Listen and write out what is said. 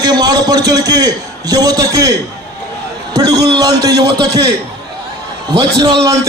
ఆడపడుచులకి, యువతకి, పిడుగుల్లాంటి యువతకి, వజ్రాల్లాంటి.